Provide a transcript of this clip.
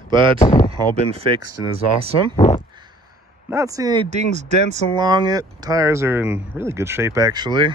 But all been fixed and is awesome. Not seeing any dings, dents along it. Tires are in really good shape, actually.